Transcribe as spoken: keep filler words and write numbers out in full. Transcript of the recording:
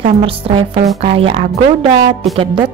E-commerce travel kayak Agoda, Tiket titik.